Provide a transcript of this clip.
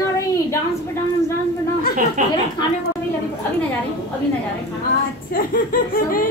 रही, डांस पे dance, dance पे डांस। मेरे खाने को नहीं लगी, अभी ना जा रही, अभी ना जा रही खाना। अच्छा।